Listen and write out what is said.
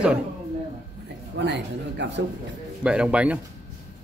Rồi. Con này nó cảm xúc. Bệ đóng bánh đâu.